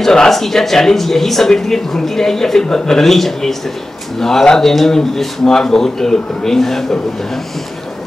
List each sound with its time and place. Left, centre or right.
0.0 s speech: centre